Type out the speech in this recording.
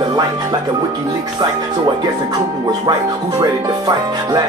The light like a WikiLeaks site. So I guess Nkrumah was right. Who's ready to fight? Last.